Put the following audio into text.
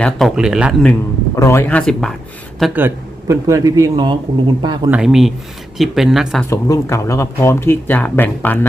แล้วตกเหรียญละ 150 บาท ถ้าเกิดเพื่อนๆ พี่ๆน้องๆคุณลุงคุณป้าคนไหนมีที่เป็นนักสะสมรุ่นเก่าแล้วก็พร้อมที่จะแบ่งปันนะ